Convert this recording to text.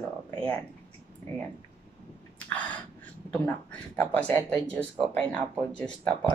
Loob. Ayan. Ayan. Gutom na ako. Tapos, ito juice ko, pineapple juice. Tapos,